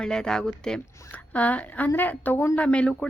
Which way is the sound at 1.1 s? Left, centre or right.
Left.